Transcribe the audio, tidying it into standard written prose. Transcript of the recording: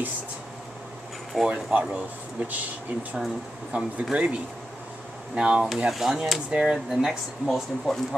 For the pot roast, which in turn becomes the gravy. Now we have the onions there. The next most important part.